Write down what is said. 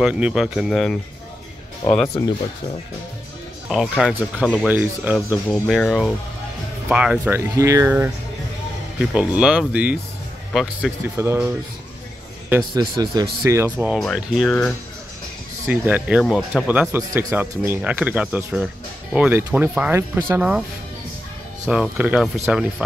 Nubuck, and then, oh, that's a nubuck too. Okay. All kinds of colorways of the Vomero 5s right here. People love these. $160 for those. Yes, this is their sales wall right here. See that Air Moab Temple? That's what sticks out to me. I could have got those for, what were they, 25% off? So could have got them for 75.